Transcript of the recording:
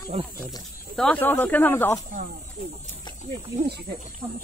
走了，走走走走，跟他们走。嗯，越进去。